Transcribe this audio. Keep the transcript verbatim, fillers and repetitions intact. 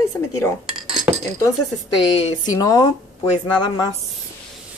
Se me tiró. Entonces, este, si no, pues nada más.